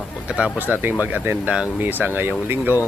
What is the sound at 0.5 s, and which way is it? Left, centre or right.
Speech, right.